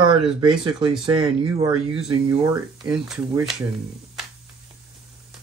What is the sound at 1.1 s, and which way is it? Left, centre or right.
Speech, centre.